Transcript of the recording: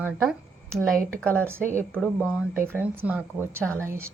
Light colours ఎప్పుడు బాగుంటాయి friends, నాకు చాలా ఇష్టం.